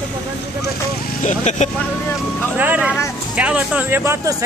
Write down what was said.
Sir क्या बताऊँ, ये बात तो।